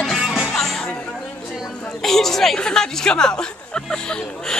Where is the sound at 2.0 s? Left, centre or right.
Centre.